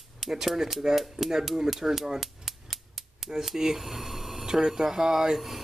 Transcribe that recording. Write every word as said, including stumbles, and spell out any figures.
Now turn it to that, and then boom, it turns on. Now see, turn it to high.